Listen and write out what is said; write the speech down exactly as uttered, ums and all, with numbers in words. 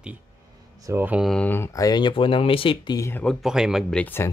So, kung ayaw nyo po ng may safety, wag po kayo mag-brake sensor.